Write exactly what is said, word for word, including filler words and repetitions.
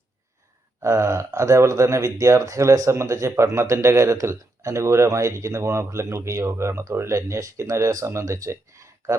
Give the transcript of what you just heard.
അതേപോലെ തന്നെ വിദ്യാർത്ഥികളെ സംബന്ധിച്ച് പഠനത്തിന്റെ കാര്യത്തിൽ അനുകൂലമായിരിക്കുന്ന ഗുണഫലങ്ങൾക്ക് യോഗമാണ്. തൊഴിൽ അന്വേഷിക്കുന്നവരെ സംബന്ധിച്ച്.